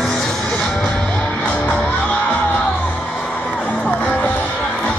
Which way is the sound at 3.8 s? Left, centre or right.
Left.